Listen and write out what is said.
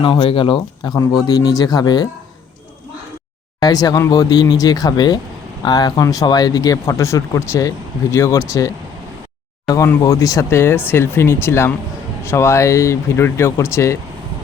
হয়ে গেল, এখন বৌদি নিজে খাবে। গাইস, এখন বৌদি নিজে খাবে। আর এখন সবাই এদিকে ফটোশ্যুট করছে, ভিডিও করছে। এখন বৌদির সাথে সেলফি নিচ্ছিলাম, সবাই ভিডিও টিডিও করছে।